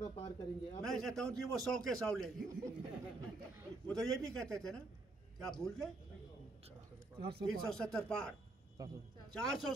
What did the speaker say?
पार करेंगे। मैं कहता हूँ जी वो 100 के 100 ले लिए। वो तो ये भी कहते थे ना, क्या भूल गए? 370 पार, 400।